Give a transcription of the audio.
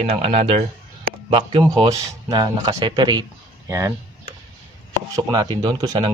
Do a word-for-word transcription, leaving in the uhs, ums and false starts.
Ng another vacuum hose na nakaseparate. Yan. Suksok natin doon kung saan ang